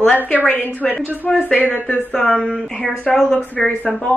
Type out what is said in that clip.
Let's get right into it. I just want to say that this hairstyle looks very simple.